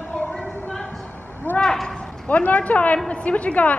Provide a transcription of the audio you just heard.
Forward too much? Correct. One more time. Let's see what you got.